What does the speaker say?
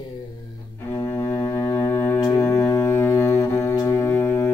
And 2, 2.